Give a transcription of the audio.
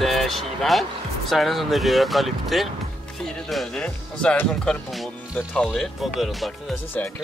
Skive her. Så er det en sånn rød kalypter. Fire dører, og så er det sånn karbondetaljer på dørhåndtakene. Det synes jeg er kult.